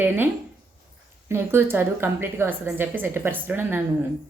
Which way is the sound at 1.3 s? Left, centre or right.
Right.